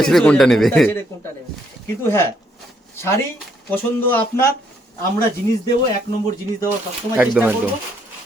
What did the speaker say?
ছেড়ে কোনটা নেবে? কোনটা ছেড়ে কোনটা নেবে। কিন্তু হ্যাঁ, শাড়ি পছন্দ আপনার, আমরা জিনিস দেবো, এক নম্বর জিনিস দেওয়ার সবসময় চেষ্টা করবো।